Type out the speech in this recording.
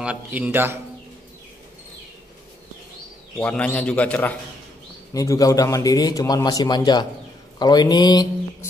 Sangat indah. Warnanya juga cerah. Ini juga udah mandiri, cuman masih manja. Kalau ini